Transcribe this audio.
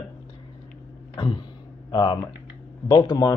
Both the